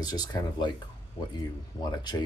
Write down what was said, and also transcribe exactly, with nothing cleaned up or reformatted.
It's just kind of like what you want to chase.